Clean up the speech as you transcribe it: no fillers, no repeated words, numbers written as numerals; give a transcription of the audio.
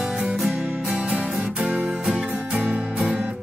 (no speech)